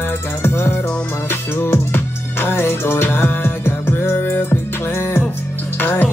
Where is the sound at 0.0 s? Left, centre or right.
Left.